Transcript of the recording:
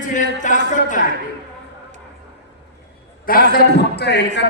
एक ताकद आहे. ताकद फक्त एका.